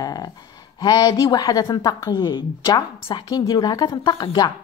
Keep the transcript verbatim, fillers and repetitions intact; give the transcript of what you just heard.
هذه واحدة تنطق جا، بصح كي نديروا لها هكا تنطق كا.